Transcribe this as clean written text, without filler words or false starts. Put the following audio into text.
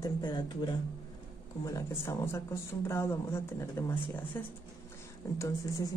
Temperatura como la que estamos acostumbrados, vamos a tener demasiadas cestas. Entonces es